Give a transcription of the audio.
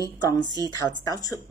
公司头一道出。